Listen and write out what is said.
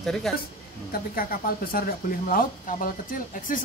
Jadi ketika kapal besar tidak boleh melaut, kapal kecil eksis.